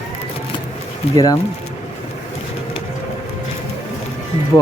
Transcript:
গ্রাম।